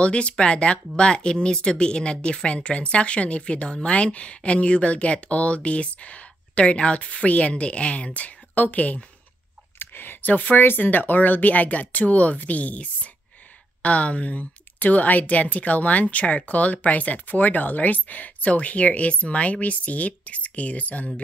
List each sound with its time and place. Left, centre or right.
0.0 s speech: left
9.8 s speech: left